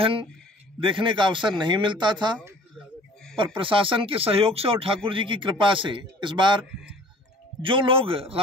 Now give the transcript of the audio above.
देखने का अवसर नहीं मिलता था, पर प्रशासन के सहयोग से और ठाकुर जी की कृपा से इस बार जो लोग।